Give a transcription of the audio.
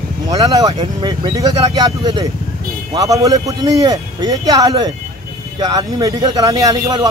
मौलाना medical करा के आ चुके थे, वहाँ पर बोले कुछ नहीं है। तो ये क्या हाल है कि आदमी मेडिकल कराने आने के बाद।